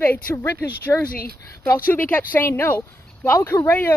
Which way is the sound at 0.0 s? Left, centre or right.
Left.